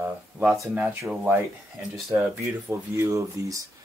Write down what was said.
Lots of natural light and just a beautiful view of these